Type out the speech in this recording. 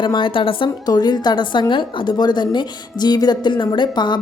തടസ്സം, തൊഴിൽ തടസ്സങ്ങൾ, അതുപോലെ തന്നെ ജീവിതത്തിൽ നമ്മുടെ